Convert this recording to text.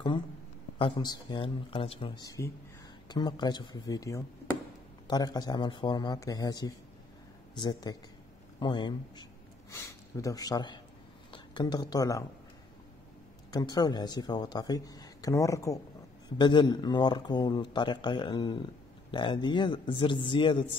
معكم سفيان من قناة بنوسفي. كما قريتو في الفيديو طريقة عمل format لهاتف زيتك. مهم نبداو الشرح. كنضغطو على كنطفيو الهاتف هو طافي، كنوركو بدل نوركو الطريقة العادية زر زيادة.